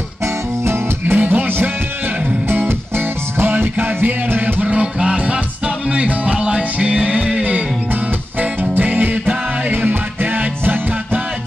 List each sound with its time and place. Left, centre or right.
0.7 s music: right
1.2 s music: right
3.3 s music: right
4.6 s music: right
8.4 s music: right